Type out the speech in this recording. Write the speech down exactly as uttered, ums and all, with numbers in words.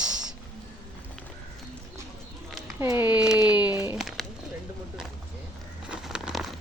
Hey.